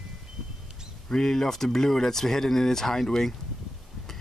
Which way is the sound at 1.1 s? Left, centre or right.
Centre.